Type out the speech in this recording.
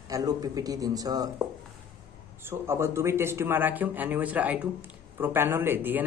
Yellow PPT दिन्छ। सो अब दुवै टेस्ट ट्युबमा राख्यौँ NaOH र I2। प्रोप्यानलले दिएन।